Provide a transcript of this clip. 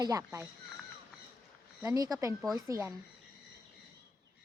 ขยับไป และนี่ก็เป็นโป๊ยเซียน